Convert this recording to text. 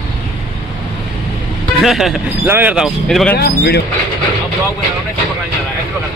ला मैं करता हूँ, इधर पकड़ वीडियो। अब ब्लॉग बना रहा हूँ ना, इससे पकड़ा नहीं जा रहा है, ऐसे पकड़।